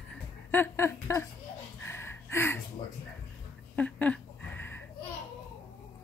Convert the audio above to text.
Just looks at it.